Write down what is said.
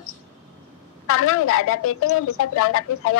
Karena nggak ada PT yang bisa berangkatin saya.